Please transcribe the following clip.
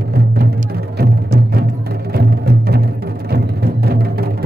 (no speech)